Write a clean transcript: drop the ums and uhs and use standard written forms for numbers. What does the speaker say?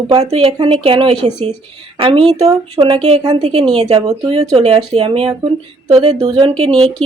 রূপা, তুই এখানে কেন এসেছিস? আমি তো সোনাকে এখান থেকে নিয়ে যাব, তুইও চলে আসলি। আমি এখন তোদের দুজনকে নিয়ে কি